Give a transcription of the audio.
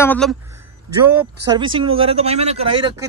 मतलब जो सर्विसिंग वगैरह तो भाई मैंने कराई रखी।